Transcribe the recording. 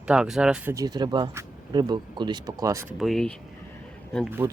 Так, зараз тоді треба рибу кудись покласти, бо їй не буде.